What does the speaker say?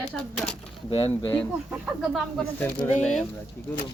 Ben ben style করে লাই আমরা কি করব?